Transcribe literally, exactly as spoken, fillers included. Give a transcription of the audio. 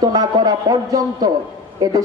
না করা পর্যন্ত এদেশ।